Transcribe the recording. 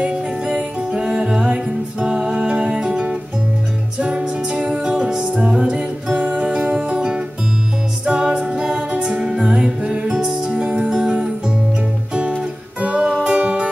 Make me think that I can fly. Turns into a studded blue. Stars and planets and night birds too. Oh.